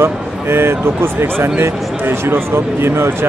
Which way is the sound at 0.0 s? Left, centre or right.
Right.